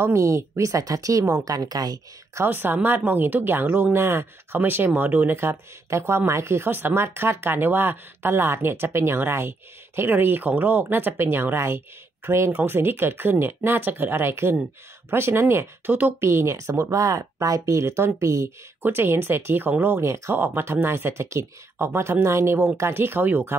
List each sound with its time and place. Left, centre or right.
0.0 s speech: right
2.4 s speech: right
5.3 s speech: right
18.8 s speech: right
20.0 s speech: right
20.3 s speech: right